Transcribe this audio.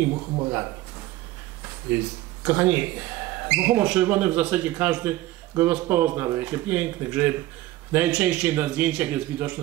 Muchomorami. Kochani, muchomor czerwony w zasadzie każdy go rozpozna, wiecie, piękny grzyb. Najczęściej na zdjęciach jest widoczny.